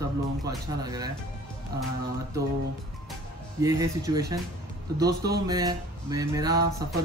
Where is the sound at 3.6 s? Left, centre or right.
Centre.